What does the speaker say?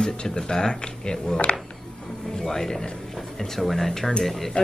It to the back, it will widen it. And so when I turned it, it